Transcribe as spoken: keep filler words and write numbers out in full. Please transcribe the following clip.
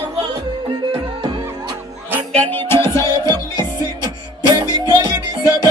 Underneath is heaven, listen, baby girl, you deserve.